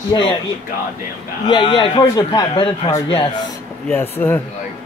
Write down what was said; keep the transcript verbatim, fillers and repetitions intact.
Yeah, yeah, yeah. Goddamn battle. Yeah, yeah. According to Pat Benatar, yes, yes. Like.